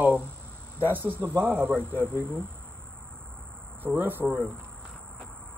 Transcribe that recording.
That's just the vibe right there, people. For real, for real.